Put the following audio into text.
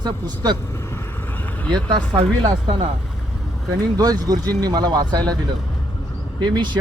पुस्तक इयत्ता सहावीला असताना कनिंगध्वज गुरुजींनी मला वाचायला दिलं. ते मी.